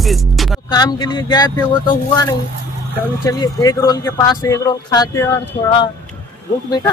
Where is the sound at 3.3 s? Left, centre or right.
Centre.